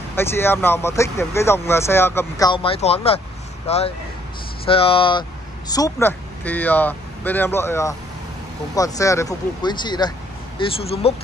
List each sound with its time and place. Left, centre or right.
0.1 s speech: centre